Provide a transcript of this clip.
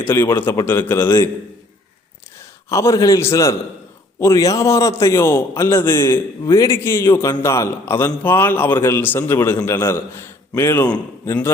தெளிவுபடுத்தப்பட்டிருக்கிறது. அவர்களில் சிலர் ஒரு வியாபாரத்தையோ அல்லது வேடிக்கையோ கண்டால் அதன்பால் அவர்கள் சென்று விடுகின்றனர். மேலும் நின்ற.